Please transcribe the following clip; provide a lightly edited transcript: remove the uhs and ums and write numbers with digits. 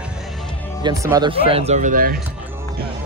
Against some other friends over there.